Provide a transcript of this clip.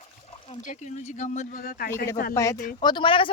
आमच्या किनूची गंमत बघा काय काय इकडे पप्पा आहेत. ओ, तुम्हाला कसं?